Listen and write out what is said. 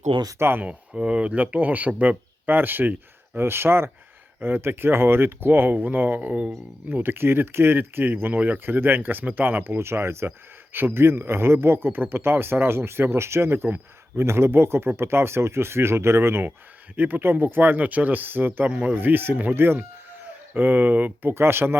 Стану, для того, щоб перший шар такого рідкого, воно ну, такий рідкий-рідкий, воно як ріденька сметана виходить, щоб він глибоко пропитався разом з цим розчинником, він глибоко пропитався у цю свіжу деревину. І потім буквально через там 8 годин, поки ще